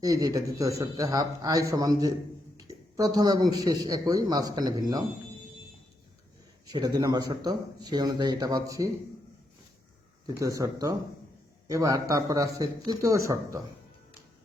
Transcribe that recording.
এই যে এটা দ্বিতীয় শর্তে হাফ, I সমান যে প্রথম এবং শেষ একই, মাঝখানে ভিন্ন, সেটা দুই নম্বর শর্ত, সেই অনুযায়ী এটা পাচ্ছি তৃতীয় শর্ত। এবার তারপরে আসছে তৃতীয় শর্ত।